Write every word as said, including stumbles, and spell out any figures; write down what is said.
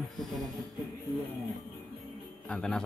Antena.